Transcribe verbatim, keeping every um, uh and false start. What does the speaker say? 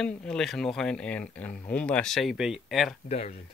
En er ligt er nog een en een Honda C B R duizend.